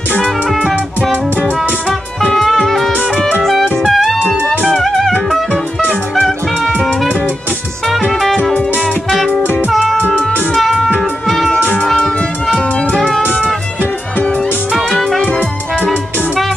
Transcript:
(no speech)